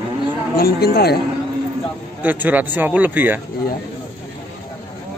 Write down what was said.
6 kintal ya. 750 lebih ya? Iya.